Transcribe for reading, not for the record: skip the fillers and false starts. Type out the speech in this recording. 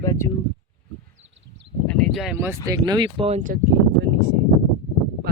બાજુ. અને જો આ મસ્ત એક નવી પવનચક્કી બની છે.